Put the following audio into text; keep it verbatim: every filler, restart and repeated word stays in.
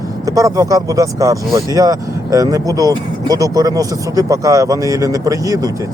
Тепер адвокат буде оскаржувати. Я е, не буду, буду переносити суди, поки вони или не приїдуть.